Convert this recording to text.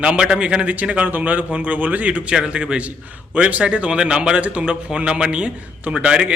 নাম্বারটা আমি এখানে দিচ্ছি না, কারণ তোমরা হয়তো ফোন করে বলবে যে ইউটিউব চ্যানেল থেকে পেয়েছি। ওয়েবসাইটে তোমাদের নাম্বার আছে, তোমরা ফোন নাম্বার নিয়ে তোমরা ডাইরেক্ট।